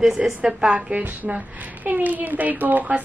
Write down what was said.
This is the package na hinihintay ko kasi.